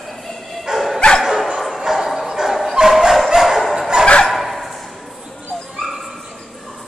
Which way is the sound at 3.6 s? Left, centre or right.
Centre.